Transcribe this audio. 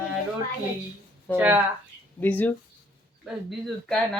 રોટલી, ચા. બીજું? બસ, બીજું કાંઈ.